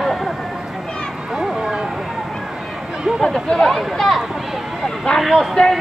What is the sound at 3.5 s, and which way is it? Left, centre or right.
Speech, centre.